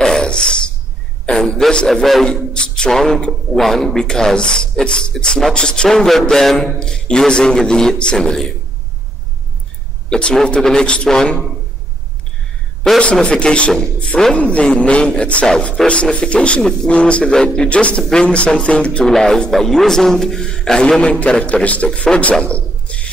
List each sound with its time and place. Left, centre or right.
0.0 s a sound: centre
1.3 s a man's voice: centre
1.9 s a man's voice: centre
2.2 s speech: centre
10.0 s speech: centre
13.0 s speech: centre
19.0 s speech: centre